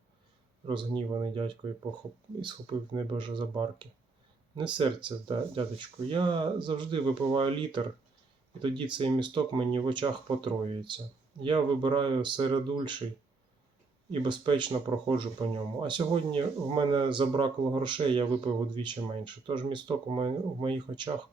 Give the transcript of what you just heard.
Розгніваний дядько і схопив небожа за барки. Не сердься, дядечку, я завжди випиваю літр, і тоді цей місток мені в очах потроюється. Я вибираю середульший і безпечно проходжу по ньому. А сьогодні в мене забракло грошей, я випив удвічі менше. Тож місток в моїх очах.